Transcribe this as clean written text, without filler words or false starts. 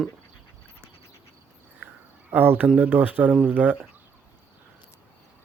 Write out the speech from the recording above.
Altında dostlarımızla.